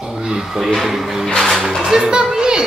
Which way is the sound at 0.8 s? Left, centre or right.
Centre.